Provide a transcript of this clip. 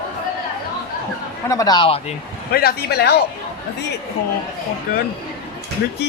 ไม่ธรรมดาว่ะจริง เฮ้ย ดาซี่ไปแล้ว ดาซี่โหโหดเกิน ลึกกี้